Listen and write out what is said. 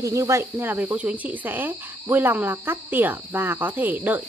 Thì như vậy nên là về cô chú anh chị sẽ vui lòng là cắt tỉa và có thể đợi.